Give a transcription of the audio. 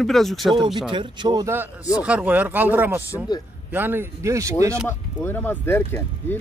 Biraz yükseltir misin abi? Çoğu biter, çoğu da sıkar koyar, kaldıramazsın. Şimdi yani değişik değişik. Oynamaz derken.